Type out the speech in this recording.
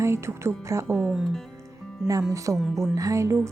ให้ทุกๆพระองค์ นำส่งบุญให้ลูก